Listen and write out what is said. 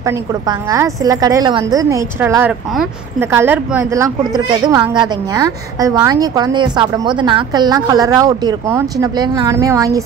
பண்ணி கொடுப்பாங்க. சில கடையில் வந்து நேச்சுரலாக இருக்கும். இந்த கலர் இதெல்லாம் கொடுத்துருக்கிறது வாங்காதீங்க. அது வாங்கி குழந்தைய சாப்பிடும்போது நாக்கெல்லாம் கலராக ஒட்டியிருக்கும். சின்ன பிள்ளைங்க நானுமே வாங்கி.